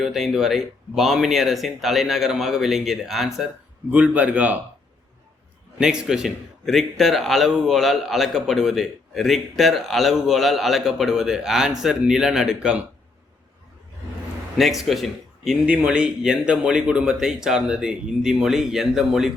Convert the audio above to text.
25 வரை பாமினி அரசின் தலைநகரமாக விளங்கியது? Answer Gulbarga. Next question, Richter அளவுகோலால் அளக்கப்படுவது? Richter அளவுகோலால் அளக்கப்படுவது? Answer நிலநடுக்கம். நெக்ஸ்ட் கொஸ்டின், இந்தி மொழி எந்த மொழி குடும்பத்தை சார்ந்தது? இந்தி மொழி எந்த மொழி